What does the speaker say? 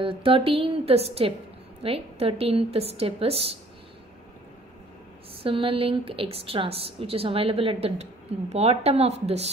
13th step, right? 13th step is Simulink Extras, which is available at the bottom of this.